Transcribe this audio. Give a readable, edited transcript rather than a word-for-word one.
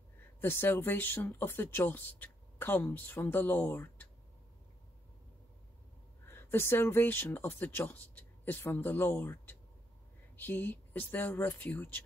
The salvation of the just comes from the Lord. The salvation of the just is from the Lord. He is their refuge.